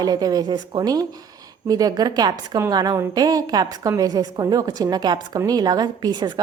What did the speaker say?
అయితే వేసేసుకొని మీ దగ్గర క్యాప్సికమ్ గాన ఉంటే క్యాప్సికమ్ వేసేసుకోండి. ఒక చిన్న క్యాప్సికమ్ని ఇలాగ పీసెస్గా.